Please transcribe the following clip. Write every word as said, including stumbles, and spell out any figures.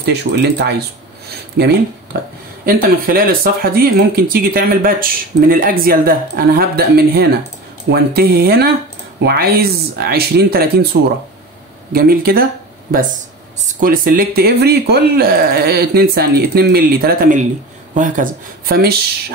Tissue اللي انت عايزه. جميل. طيب، انت من خلال الصفحة دي ممكن تيجي تعمل batch من ال axial ده، أنا هبدا من هنا وانتهي هنا وعايز عشرين تلاتين صوره. جميل كده. بس كل select every كل اتنين ثانية، اتنين مللي، تلاتة مللي، وهكذا. فمش.